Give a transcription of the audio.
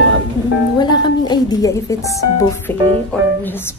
Wala kaming idea if it's buffet or just